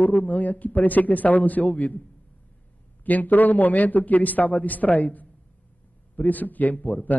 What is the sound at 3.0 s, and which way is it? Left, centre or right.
A man's voice, left.